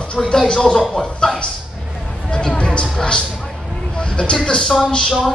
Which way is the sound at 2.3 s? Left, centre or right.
Left.